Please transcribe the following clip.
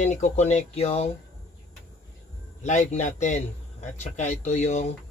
I-connect yung live natin. At saka ito yung